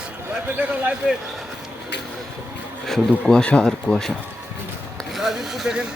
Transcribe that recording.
শুধু কুয়াশা আর কুয়াশা।